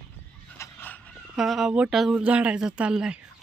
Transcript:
हा बोटा झाडायचा चाललाय.